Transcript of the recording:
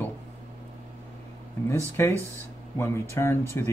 In this case, when we turn to the